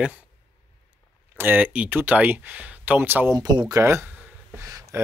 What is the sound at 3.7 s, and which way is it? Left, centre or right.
Speech, right.